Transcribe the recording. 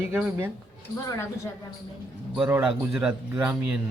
કેવી બેંક? બરોડા ગુજરાત ગ્રામીણ બેંક. બરોડા ગુજરાત ગ્રામીણ.